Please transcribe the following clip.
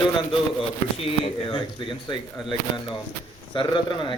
ನಂದು ಕೃಷಿ experience. Like ನಾನು ಸರ್ ಹತ್ರ ನಾನು.